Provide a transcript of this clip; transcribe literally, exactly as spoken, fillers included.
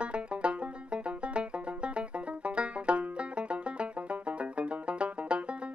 (no speech)